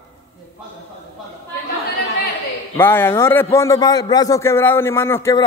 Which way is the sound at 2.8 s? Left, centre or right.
Centre.